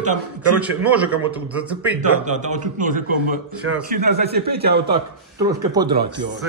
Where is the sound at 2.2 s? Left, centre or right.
Right.